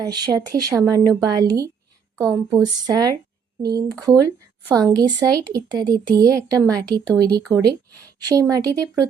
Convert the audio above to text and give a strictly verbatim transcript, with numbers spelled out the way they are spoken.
তার সাথে সামান্য বালি, কম্পোস্ট সার, নিমখোল, ফাঙ্গিসাইড ইত্যাদি দিয়ে একটা মাটি তৈরি করে সেই মাটিতে।